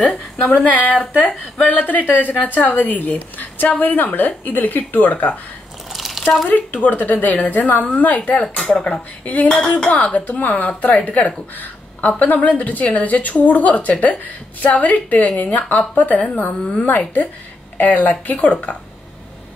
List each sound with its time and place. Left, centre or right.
0.0 s a woman's voice: left
0.7 s speech: left
5.9 s a sound: centre
6.5 s speech: left
8.6 s speech: left
9.2 s speech: left
9.7 s speech: left
9.9 s a woman's voice: left